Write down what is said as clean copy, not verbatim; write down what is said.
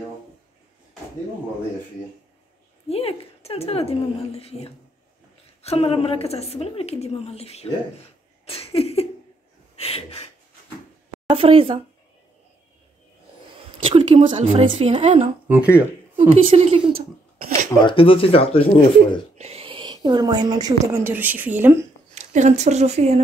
ديما مهليه فيا. ياك حتى انت راه ديما مهلي فيا، واخا مرة مرة كتعصبني ولكن ديما مهلي فيا. ياك. فريزه، شكون كيموت على ال fraise فينا؟ أنا. انتيا. وكي شريت لك انت؟ ما عقدتي تعطيني fraise. ايوا المهم نمشيو دابا نديرو شي فيلم اللي غنتفرجوا فيه أنا.